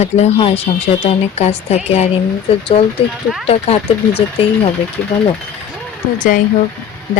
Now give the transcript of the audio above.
থাকলে হয়, সংসারে তো অনেক কাজ থাকে, আর এমনিতে জল তো একটু টুকটাক হাতে ভেজাতেই হবে, কি বলো? তো যাই হোক।